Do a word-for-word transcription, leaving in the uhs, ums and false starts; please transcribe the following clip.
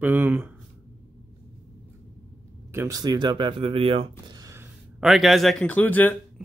Boom. Get them sleeved up after the video. All right, guys, that concludes it.